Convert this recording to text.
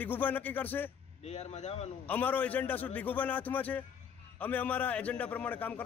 દિગુભા નક્કી કરશે. અમારો એજન્ડા શું દિગુભાના હાથમાં છે. અમે અમારા એજન્ડા પ્રમાણે કામ.